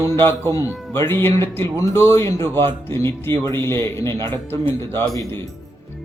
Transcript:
உண்டாக்கும் வழி என்னிடத்தில் உண்டோ என்று பார்த்து நித்திய வழியிலே என்னை நடத்தும் என்று தாவீது.